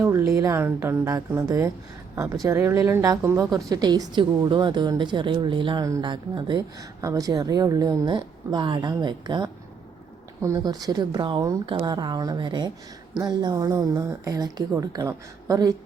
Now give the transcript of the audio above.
ഉള്ളിയിലാണ് കേട്ടോ ഉണ്ടാക്കുന്നത്. അപ്പോൾ ചെറിയ ഉള്ളിയിൽ ഉണ്ടാക്കുമ്പോൾ കുറച്ച് ടേസ്റ്റ് കൂടും, അതുകൊണ്ട് ചെറിയ ഉള്ളിയിലാണ് ഉണ്ടാക്കുന്നത്. അപ്പോൾ ചെറിയ ഉള്ളി ഒന്ന് വാടാൻ വെക്കുക. ഒന്ന് കുറച്ചൊരു ബ്രൗൺ കളറാവണ വരെ നല്ലോണം ഒന്ന് ഇളക്കി കൊടുക്കണം. ഒരു